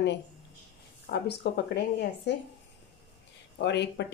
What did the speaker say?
अब इसको पकड़ेंगे ऐसे और एक पट्टी।